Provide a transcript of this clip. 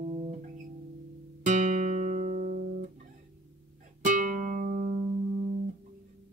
(no speech)